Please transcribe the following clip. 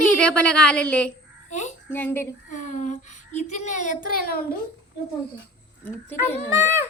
ഇതേപോലെ കാലല്ലേ ഞണ്ടിന്. ഇതിന് എത്ര എണ്ണം ഉണ്ട്? ഒത്തിരി എണ്ണമുണ്ട്.